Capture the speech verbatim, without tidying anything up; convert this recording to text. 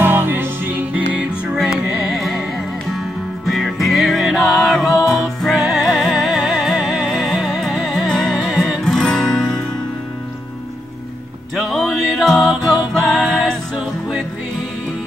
Long as she keeps ringing, we're hearing our old friend. Don't it all go by so quickly?